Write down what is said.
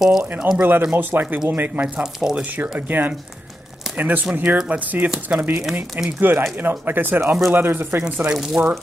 Fall, and Ombré Leather most likely will make my top fall this year again. And this one here, let's see if it's going to be any good. You know, like I said, Ombré Leather is a fragrance that I wore.